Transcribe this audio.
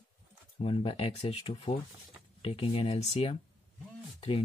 1 by x raised to 4, taking an LCM, 3.